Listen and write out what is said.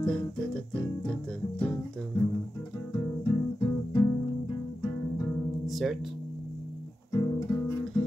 Certo?